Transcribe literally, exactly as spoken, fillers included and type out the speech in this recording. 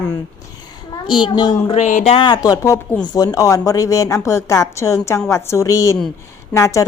อีกหนึ่งเรดาร์ตรวจพบกลุ่มฝนอ่อนบริเวณอำเภอกาบเชิงจังหวัดสุรินทร์น่าจะ